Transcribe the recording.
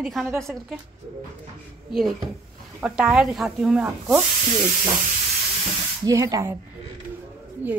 दिखाना तो ऐसे करके, ये देखिए। और टायर दिखाती हूँ मैं आपको, ये देखिए, ये है टायर, ये।